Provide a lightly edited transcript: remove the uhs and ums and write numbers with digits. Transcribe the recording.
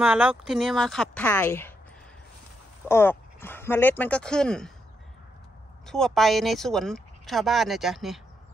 มาแล้วทีนี้มาขับถ่าย ออกเมล็ดมันก็ขึ้น ทั่วไปในสวนชาวบ้านเนี่ยจ้ะนี่